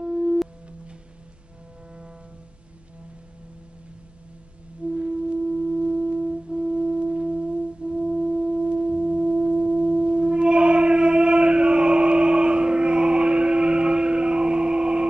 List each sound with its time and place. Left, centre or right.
0.0 s sine wave: right
4.8 s music: right
5.7 s foghorn: right
8.2 s sine wave: right